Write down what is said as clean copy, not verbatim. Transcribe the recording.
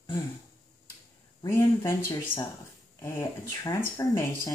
Reinvent yourself. A transformation.